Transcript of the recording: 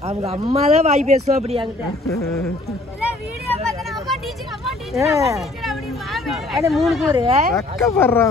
அவங்க அம்மா தான் வாய் பேசுவா அப்படி என்கிட்ட. 3 கூறு. வெக்கப்படுறான்.